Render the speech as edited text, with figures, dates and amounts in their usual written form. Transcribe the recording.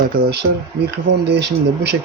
Arkadaşlar, mikrofon değişimi de bu şekilde.